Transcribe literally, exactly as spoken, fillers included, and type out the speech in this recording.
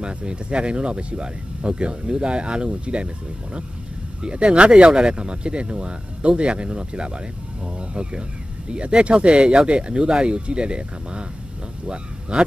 မှာဆိုရင်တစ်ဆယ်ရာခိုင်နှုန်းလောက်ပဲရှိပါတယ် ဟုတ်ကဲ့ အမျိုးသားအားလုံးကိုကြည့်လိုက်မယ်ဆိုရင်ပေါ့နော်ဒီအသက်ငါးဆယ်ရောက်လာတဲ့အခါမှာဖြစ်တဲ့နှုန်းကသုံးဆယ်ရာခိုင်နှုန်းလောက်ဖြစ်လာပါတယ် ဩဟုတ်ကဲ့ ဒီအသက်ခြောက်ဆယ်ရောက်တဲ့အမျိုးသားတွေကိုကြည့်လိုက်တဲ့အခါမှာနော်သူကငါး